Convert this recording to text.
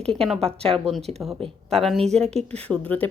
কেন বাচ্চারা বঞ্চিত হবে? তারা নিজেরা কি একটু শুধরোতে